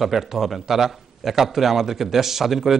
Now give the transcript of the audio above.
ব্যর্থ হবেন। তারা ৭১-এ আমাদেরকে দেশ স্বাধীন করে।